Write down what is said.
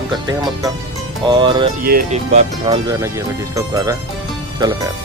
करते हैं हम अपना। और ये एक बार पठान जो है ना ये हमें डिस्टर्ब कर रहा है, चलो खैर।